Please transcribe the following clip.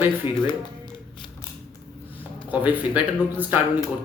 ফিরবে, কবে ফিরবে, একটা নতুন স্টার্ট উনি করতে।